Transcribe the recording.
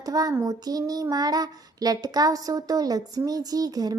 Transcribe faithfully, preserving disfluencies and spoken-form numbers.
અથવા મોતીની માળા લટકાવશો તો લક્ષ્મીજી ઘરમાં.